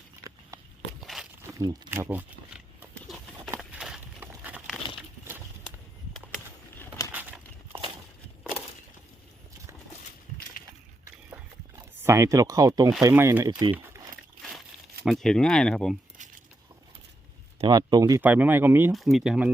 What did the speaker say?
นี่ครับผม สาเหตุที่เราเข้าตรงไฟไหม้นะ FC มันเห็นง่ายนะครับผม แต่ว่าตรงที่ไฟไม่ไหม้ก็มีครับมีแต่มัน